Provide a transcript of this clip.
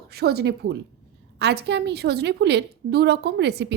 সজনে ফুল। আজকে আমি সজনে ফুলের দু রকম রেসিপি।